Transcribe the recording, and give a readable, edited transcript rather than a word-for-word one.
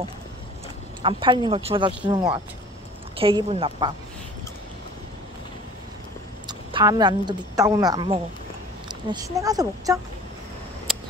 안 팔린 걸 주워다 주는 것 같아. 개 기분 나빠. 다음에 안 있다고 하면 안 먹어. 그냥 시내 가서 먹자.